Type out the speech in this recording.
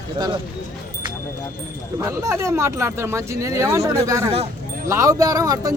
మళ్ళీ అదే మాట్లాడతాడు మంచి. నేను ఏమంటున్నా బేరం లావు బేరం అర్థం.